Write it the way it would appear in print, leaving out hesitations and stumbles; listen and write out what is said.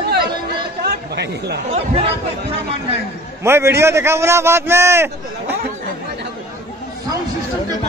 मैं वीडियो दिखाऊं ना बाद में। साउंड सिस्टम के।